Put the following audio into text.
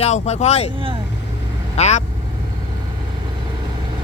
ยวค่อยๆ ครับ